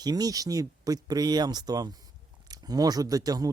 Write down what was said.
Хімічні підприємства можуть дотягнути.